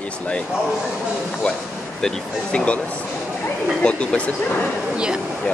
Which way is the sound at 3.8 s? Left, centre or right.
Centre.